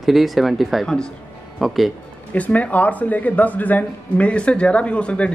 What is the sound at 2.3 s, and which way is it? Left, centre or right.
Speech, left.